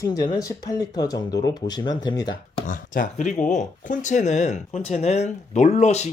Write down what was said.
팅제는 18리터 정도로 보시면 됩니다. 자, 그리고 콘체는 롤러.